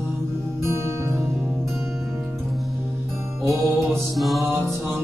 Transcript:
Og snart han.